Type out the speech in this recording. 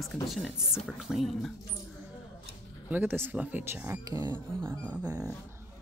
Condition, it's super clean. Look at this fluffy jacket. Oh, I love it.